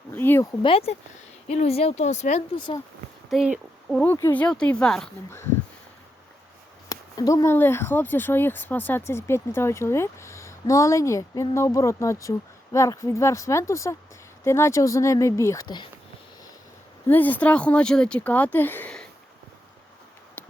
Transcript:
Їх убити, він взяв того свинтуса та й у руки взяв та й верхнім. Думали хлопці, що їх спасе цей 5-метровий чоловік, ну але ні, він наоборот почав верх від верх свинтуса та й почав за ними бігти. Вони зі страху почали тікати.